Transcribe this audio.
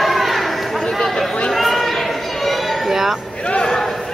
Did you get the point? Yeah.